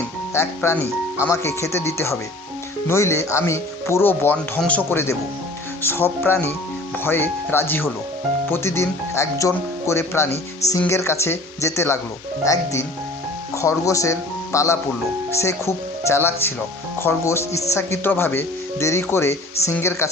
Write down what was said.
এক প্রাণী আমাকে খেতে দিতে হবে, নইলে আমি পুরো বন ধ্বংস করে দেব। সব প্রাণী ভয়ে রাজি হলো। প্রতিদিন একজন করে প্রাণী সিংহের কাছে যেতে লাগলো। একদিন খরগোশের পালা পড়ল। সে খুব চালাক ছিল। খরগোশ ইচ্ছাকৃতভাবে দেরি করে সিংহের কাছে।